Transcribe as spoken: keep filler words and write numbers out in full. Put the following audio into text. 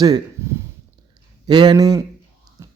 છે એ એની.